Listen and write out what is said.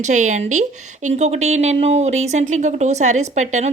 చేయండి. ఇంకొకటి, నేను రీసెంట్లీ ఇంకొక 2 శారీస్ పెట్టాను.